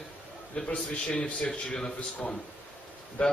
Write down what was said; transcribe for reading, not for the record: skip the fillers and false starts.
для просвещения всех членов ИСККОН.